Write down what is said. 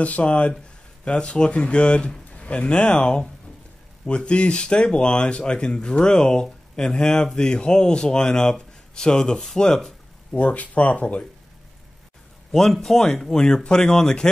This side, that's looking good. And now, with these stabilized, I can drill and have the holes line up so the flip works properly. One point when you're putting on the